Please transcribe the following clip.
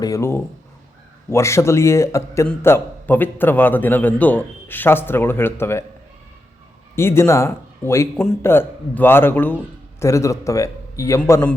ಪಡೆಯಲು ವರ್ಷದಲ್ಲಿಯೇ ಅತ್ಯಂತ ಪವಿತ್ರವಾದ ದಿನವೆಂದು ಶಾಸ್ತ್ರಗಳು ಹೇಳುತ್ತವೆ. ಈ ದಿನ ವೈಕುಂಠ ದ್ವಾರಗಳು ತೆರೆದಿರುತ್ತವೆ ಎಂಬ.